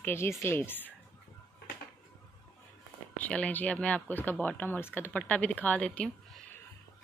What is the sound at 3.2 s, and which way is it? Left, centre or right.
Speech, centre.